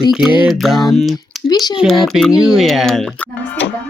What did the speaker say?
ఉతికేద్దాం. Wish Happy New Year. నమస్తే.